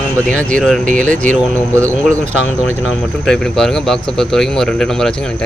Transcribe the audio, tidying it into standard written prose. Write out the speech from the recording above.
பார்த்தீங்கன்னா 027, 019. உங்களுக்கும் ஸ்ட்ராங் தோணுச்சுன்னா மட்டும் ட்ரை பண்ணி பாருங்கள். பாக்ஸை பொறுத்த வரைக்கும் ஒரு ரெண்டு நம்பர் ஆச்சும் கனெக்ட்.